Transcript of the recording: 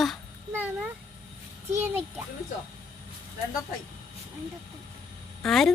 ഇതാണ് ചീനക്ക. ആര്?